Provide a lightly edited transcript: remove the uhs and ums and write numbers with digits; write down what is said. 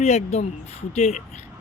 একদম ফুটে।